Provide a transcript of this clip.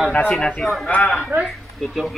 Nasi, nasi. Terus? Cucuk.